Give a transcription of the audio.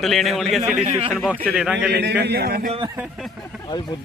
لینے ہون گے، اسیں ڈسکرپشن باکس چ دے داں گے لنک۔